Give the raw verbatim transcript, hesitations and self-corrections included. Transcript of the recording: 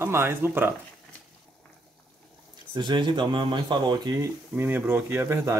A mais no prato. Gente, então, minha mãe falou aqui, me lembrou aqui, é verdade.